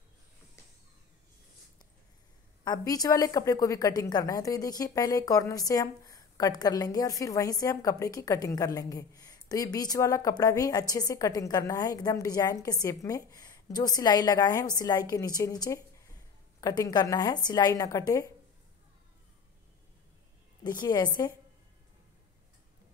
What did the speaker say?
अब बीच वाले कपड़े को भी कटिंग करना है। तो ये देखिए पहले कॉर्नर से हम कट कर लेंगे और फिर वहीं से हम कपड़े की कटिंग कर लेंगे। तो ये बीच वाला कपड़ा भी अच्छे से कटिंग करना है, एकदम डिजाइन के शेप में। जो सिलाई लगाए हैं उस सिलाई के नीचे नीचे कटिंग करना है, सिलाई ना कटे। देखिए ऐसे।